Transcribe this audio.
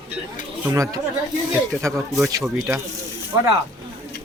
তোমরা দেখতে থাকো পুরো ছবিটা।